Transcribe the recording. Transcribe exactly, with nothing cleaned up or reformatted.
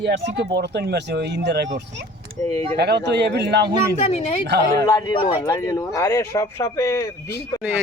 আর থেকে বড় তো মারছে ওই ইন্দিরাই পড়ছে। এখন তো এবিল নাম শুনি না। আরে সব সাপে ডিম।